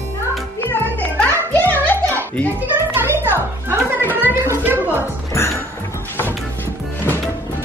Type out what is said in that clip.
No, Piero, vete. ¡Va, Piero, vete! Y... ¡El chico del carrito! Vamos a recordar viejos tiempos.